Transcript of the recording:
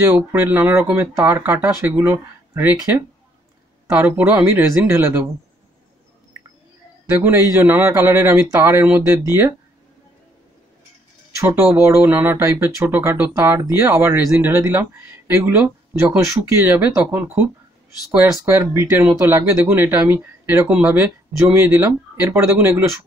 যে উপরের নানা রকমের তার কাটা সেগুলো রেখে তার উপরও আমি রেজিন ঢেলে দেবো। দেখুন এই যে নানা কালারের আমি তার এর মধ্যে দিয়ে ছোট বড় নানা টাইপের ছোটোখাটো তার দিয়ে আবার রেজিন ঢেলে দিলাম। এগুলো যখন শুকিয়ে যাবে তখন খুব স্কোয়ার স্কোয়ার বিটের মতো লাগবে। দেখুন এটা আমি এরকমভাবে জমিয়ে দিলাম। এরপরে দেখুন এগুলো।